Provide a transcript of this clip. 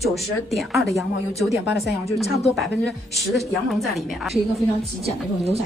90.2的羊毛，有9.8的山羊，就是差不多10%的羊绒在里面啊。是一个非常极简的这种牛仔。